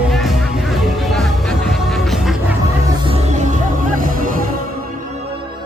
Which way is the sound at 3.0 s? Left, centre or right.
Right.